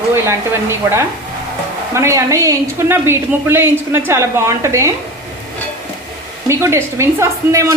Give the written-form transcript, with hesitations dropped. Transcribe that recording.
ఇలాంటివన్నీ కూడా మనం ఏమన్నా వేయించుకున్న బీటి ముక్కుల్లో వేయించుకున్న చాలా బాగుంటుంది. మీకు డిస్టర్బెన్స్ వస్తుందేమో.